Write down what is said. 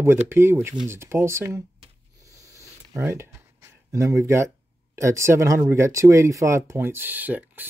With a P, which means it's pulsing, right? And then we've got at 700, we got 285.6.